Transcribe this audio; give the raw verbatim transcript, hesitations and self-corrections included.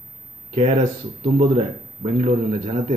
K R S ತುಂಬಿದ್ರೆ ಬೆಂಗಳೂರಿನ ಜನತೆ.